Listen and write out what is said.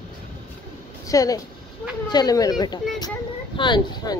चले चले मेरे बेटा। हाँ जी, हाँ।